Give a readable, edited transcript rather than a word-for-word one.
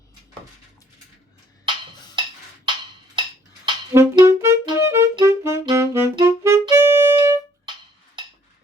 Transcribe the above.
(no speech)